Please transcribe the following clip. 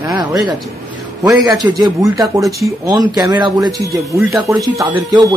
হ্যাঁ, হয়ে গেছে, হয়ে গেছে। যে ভুলটা করেছি অন ক্যামেরা বলেছি, যে ভুলটা করেছি তাদেরকেও।